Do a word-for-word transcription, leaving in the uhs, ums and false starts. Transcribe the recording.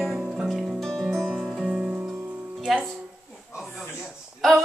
Okay. Yes? Oh, no, yes. Oh.